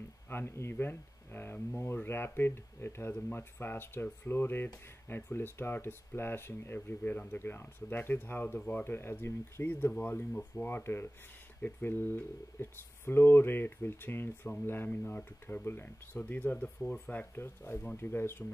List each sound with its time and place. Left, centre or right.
0.3 s speech: left; by 17.0 s centre
17.0 s speech: left